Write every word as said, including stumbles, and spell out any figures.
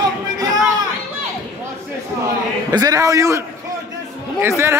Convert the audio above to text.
Is that how you? Is that